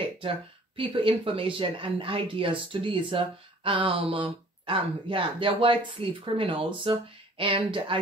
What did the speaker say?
People information and ideas to these, yeah, they're white sleeve criminals. And I